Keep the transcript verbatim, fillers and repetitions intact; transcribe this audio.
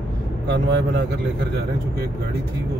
कानवाय बनाकर लेकर जा रहे हैं, चूँकि एक गाड़ी थी वो।